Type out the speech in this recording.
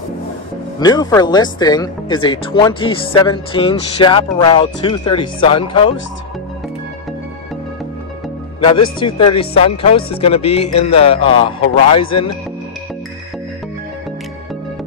New for listing is a 2017 Chaparral 230 Suncoast. Now this 230 Suncoast is going to be in the Horizon.